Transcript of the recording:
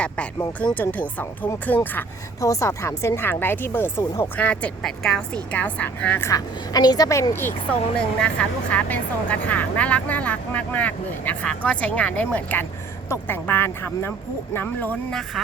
แต่8โมงครึ่งจนถึง2ทุ่มครึ่งค่ะ โทรสอบถามเส้นทางได้ที่เบอร์ 0657894935 ค่ะ อันนี้จะเป็นอีกทรงหนึ่งนะคะ ลูกค้าเป็นทรงกระถางน่ารักน่ารักมาก ๆ เลยนะคะ ก็ใช้งานได้เหมือนกันตกแต่งบ้านทำน้ำพุน้ำล้นนะคะ